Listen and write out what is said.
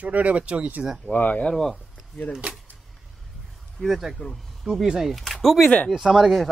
छोटे छोटे बच्चों की चीज़ें। वाह यार वाह, ये देखो चीज़ें चेक करो, 2 पीस है ये। 2 पीस है ये समर के।